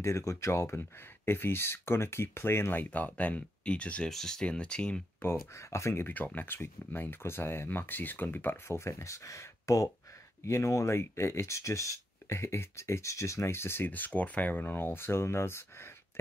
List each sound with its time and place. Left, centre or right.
0.0 s speech: left; by 4.1 s centre
4.1 s speech: centre
5.2 s speech: left
6.0 s speech: left
8.7 s speech: left